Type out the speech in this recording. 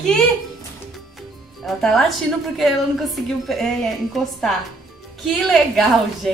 Aqui! Ela tá latindo porque ela não conseguiu encostar. Que legal, gente!